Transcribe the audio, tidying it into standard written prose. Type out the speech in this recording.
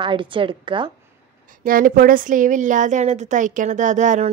അടിച്ചെടുക്കുക. ഞാനിപ്പോൾ ഇവിടെ സ്ലീവ് ഇല്ലാതെയാണ് ഇത് തയ്ക്കണത്. അത് കാരണം.